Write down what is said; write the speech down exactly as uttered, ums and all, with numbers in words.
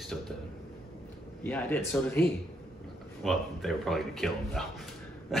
Still did. Yeah, I did. So did he. Well, they were probably gonna kill him though.